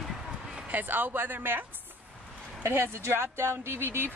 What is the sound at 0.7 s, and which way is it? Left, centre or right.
Speech, right.